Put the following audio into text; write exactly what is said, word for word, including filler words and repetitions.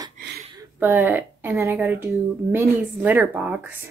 But, and then I gotta do Minnie's litter box.